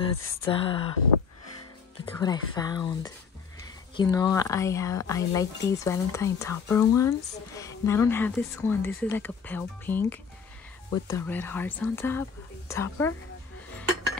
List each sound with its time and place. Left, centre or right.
0.0 s a woman's voice: centre
2.1 s a woman's voice: centre